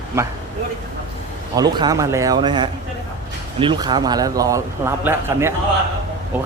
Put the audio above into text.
มา อ๋อลูกค้ามาแล้วนะฮะ อันนี้ลูกค้ามาแล้วรอรับแล้วคันเนี้ย โอ